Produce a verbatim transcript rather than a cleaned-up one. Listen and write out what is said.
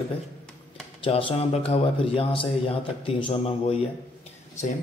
पे चार सौ एम एम रखा हुआ है, फिर यहाँ से यहाँ तक तीन सौ एम एम वही है सेम।